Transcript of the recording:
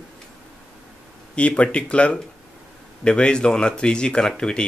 ఈ పర్టిక్యులర్ డివైస్లో ఉన్న 3G connectivity.